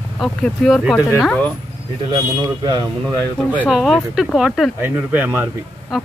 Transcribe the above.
Okay, pure cotton. Retail 300 ರೂಪಾಯಿ, 350 ರೂಪಾಯಿ. Soft cotton. 500 ರೂಪಾಯಿ MRP.